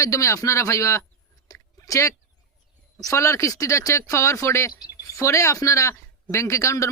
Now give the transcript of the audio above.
মাধ্যমে আপনারা পাইবা। চেক ফলার কিস্তিটা চেক পাওয়ার পরে পরে আপনারা ব্যাংক অ্যাকাউন্টের।